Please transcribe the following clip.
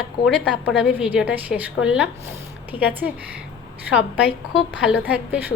করে তারপর আমি ভিডিওটা শেষ করলাম, ঠিক আছে? সবাই খুব ভালো থাকবে।